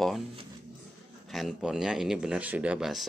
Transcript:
Handphonenya ini benar sudah basah.